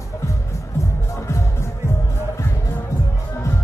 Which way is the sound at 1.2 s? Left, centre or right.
Left.